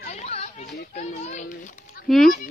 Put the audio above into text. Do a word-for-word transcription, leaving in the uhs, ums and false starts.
Hmm?